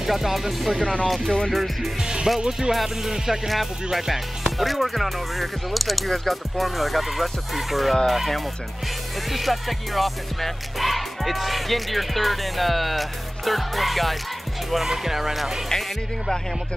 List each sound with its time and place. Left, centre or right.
0.0 s music: centre
14.7 s speech: centre